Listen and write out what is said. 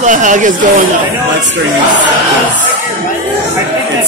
The heck is going on? My screen is.